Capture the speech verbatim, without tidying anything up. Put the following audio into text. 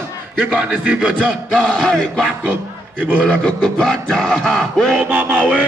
Kikwa nisivyotaka hali kwako ibola kukupata. Oh mama we.